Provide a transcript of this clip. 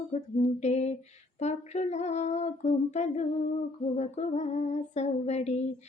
ఊగుతుంటే పక్షుల గుంపలు కువకువ సవ్వడి.